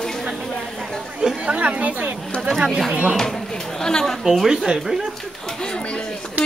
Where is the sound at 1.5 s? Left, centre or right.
Right.